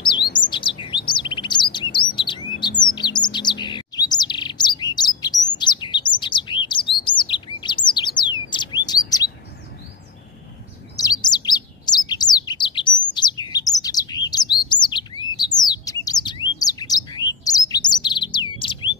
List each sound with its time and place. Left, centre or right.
0.5 s chirp: left
2.8 s bird: centre
5.6 s chirp: centre
11.0 s bird: centre